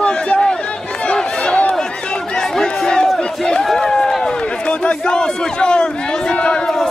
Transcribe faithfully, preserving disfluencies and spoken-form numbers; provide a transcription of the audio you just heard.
Let's go, Tango! Switch arms! Go get Tyrone!